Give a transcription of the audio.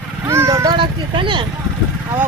ನೀನು ದೊಡ್ಡೋಳಾಗ್ತೀವಿ ತಾನೆ? ಅವಾಗ.